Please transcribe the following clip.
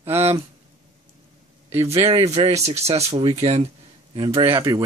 A very, very successful weekend, and I'm very happy with.